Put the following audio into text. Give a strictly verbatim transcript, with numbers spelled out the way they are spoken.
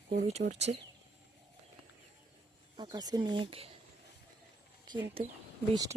গরু চড়ছে, আকাশে মেঘ, কিন্তু বৃষ্টি।